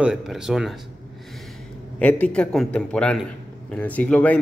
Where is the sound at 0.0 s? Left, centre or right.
Centre.